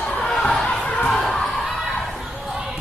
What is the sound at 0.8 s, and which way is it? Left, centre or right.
Crowd, left.